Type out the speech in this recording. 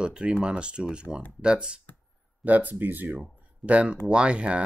So 3 minus 2 is 1. That's B0. Then y hat.